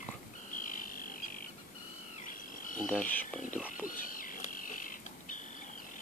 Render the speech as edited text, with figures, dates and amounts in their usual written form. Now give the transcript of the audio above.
И дальше пойду в путь.